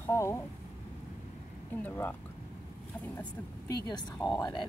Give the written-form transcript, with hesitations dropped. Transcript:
Hole in the rock. I think that's the biggest hole I've ever